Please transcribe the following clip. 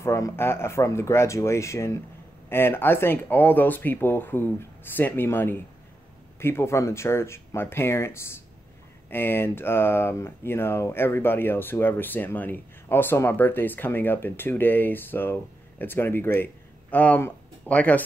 From the graduation. And I thank all those people who sent me money. People from the church, my parents, and, you know, everybody else, whoever sent money. Also, my birthday's coming up in 2 days, so it's going to be great. Like I